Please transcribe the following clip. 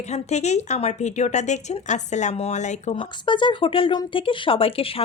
এখান থেকেই আমার ভিডিওটা দেখছেন, আসসালামু আলাইকুম। কক্সবাজার হোটেল রুম থেকে সবাইকে।